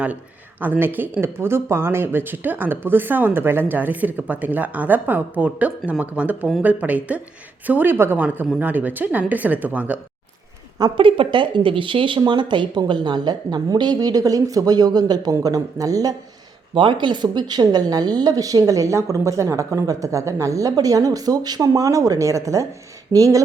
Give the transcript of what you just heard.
அன்னைக்கு இந்த புது பானை வச்சுட்டு அந்த புதுசாக வந்து விளைஞ்ச அரிசி இருக்குது பார்த்தீங்களா, அதை போட்டு நமக்கு வந்து பொங்கல் படைத்து சூரிய பகவானுக்கு முன்னாடி வச்சு நன்றி செலுத்துவாங்க. அப்படிப்பட்ட இந்த விசேஷமான தைப்பொங்கல் நாளில் நம்முடைய வீடுகளையும் சுபயோகங்கள் பொங்கணும், நல்ல வாழ்க்கையில் சுபிக்ஷங்கள், நல்ல விஷயங்கள் எல்லாம் குடும்பத்தில் நடக்கணுங்கிறதுக்காக நல்லபடியான ஒரு சூக்ஷ்மமான ஒரு நேரத்தில் நீங்களும்.